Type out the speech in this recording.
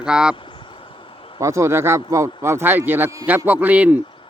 ครับ ขอโทษนะครับเว้าไทยเกี่ยวกับจับกอกลีน